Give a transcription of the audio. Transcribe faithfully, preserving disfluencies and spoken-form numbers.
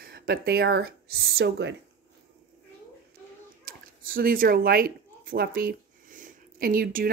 But they are so good. So these are light, fluffy, and you do